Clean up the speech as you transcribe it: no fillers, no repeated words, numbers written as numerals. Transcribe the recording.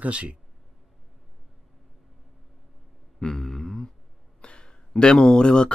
しい。うん。でも俺は。